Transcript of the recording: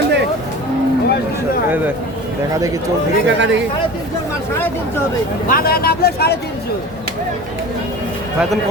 এই যে, দেখা দেখি চলছে। 350 হবে, ভাড়া নামলে 350। ভাইজান।